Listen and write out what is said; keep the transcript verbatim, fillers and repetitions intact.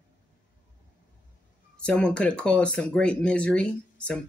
Someone could have caused some great misery, some